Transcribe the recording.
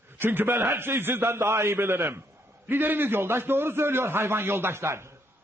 Çünkü ben her şeyi sizden daha iyi bilirim. Liderimiz yoldaş doğru söylüyor hayvan yoldaşlar.